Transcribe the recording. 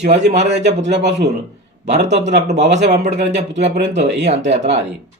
शिवाजी महाराजांच्या पुतळ्यापासून भारतरत्न डॉक्टर बाबासाहेब आंबेडकरांच्या पुतळ्यापर्यंत ही अंत्ययात्रा आली.